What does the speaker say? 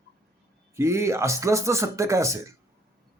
की असलंच तर सत्य काय असेल?